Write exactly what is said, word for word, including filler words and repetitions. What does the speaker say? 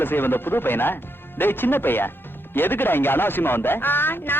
செய்ய வந்த புது பையனா? டேய் சின்ன பையன், எதுக்குடா இங்க அனாவசியமா வந்த? ஆ, நான்.